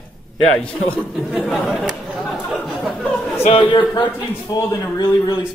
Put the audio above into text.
Yeah. So your proteins fold in a really, really